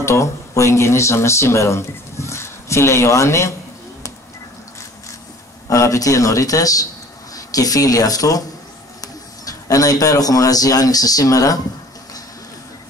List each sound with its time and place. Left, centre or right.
0.0 s speech: left
5.7 s a man's voice: left